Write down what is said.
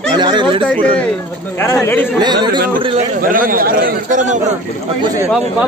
ಅಲ್ಲಿ ಯಾರೇ ಲೇಡೀಸ್.